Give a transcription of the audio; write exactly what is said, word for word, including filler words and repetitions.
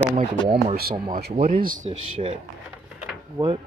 Don't like Walmart so much. What is this shit? What?